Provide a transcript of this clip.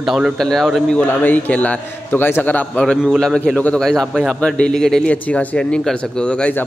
Download कर लेना और रमी गोला में ही खेलना है। तो गाइस अगर आप रमी गोला में खेलोगे तो गाइस आप यहाँ पर डेली के डेली अच्छी खासी अर्निंग कर सकते हो। तो गाइस।